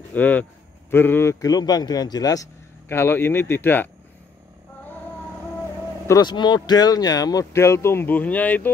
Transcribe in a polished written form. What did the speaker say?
Bergelombang dengan jelas. Kalau ini tidak. Terus modelnya, model tumbuhnya itu.